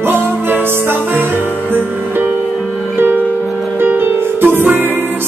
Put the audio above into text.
Honestamente, tú fuiste.